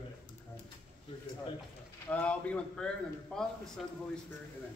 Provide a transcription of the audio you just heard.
Okay. Very good. Thank you. I'll begin with prayer, and then the Father, the Son, the Holy Spirit, amen.